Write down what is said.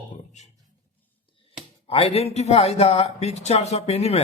Cockroach. Identify the pictures of animal.